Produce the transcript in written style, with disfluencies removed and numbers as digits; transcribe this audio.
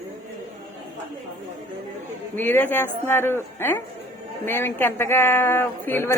మీరే చేస్తున్నారు. మేము ఇంకెంతగా ఫీల్.